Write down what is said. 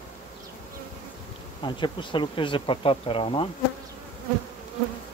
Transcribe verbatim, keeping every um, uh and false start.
A început să lucreze pe toată rama.